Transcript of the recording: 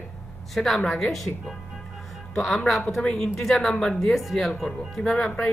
সেটা আমরা আগে শিখব। তো আমরা প্রথমে ইন্টিজার নাম্বার দিয়ে সিরিয়াল করব। কিভাবে আমরা